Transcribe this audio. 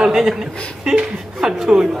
Aduh.